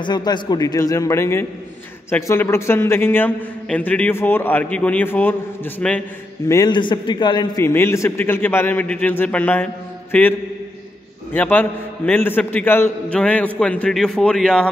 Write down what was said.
कैसे होता है, इसको डिटेल से हम पढ़ेंगे। सेक्सुअल रिप्रोडक्शन देखेंगे हम एंथ्रीडियोफोर, आर्किगोनियोफोर, जिसमें male receptacle and female receptacle के बारे में डिटेल से पढ़ना है। फिर यहाँ पर मेल रिसेप्टिकल जो है उसको एंथ्रीडियोफोर या हम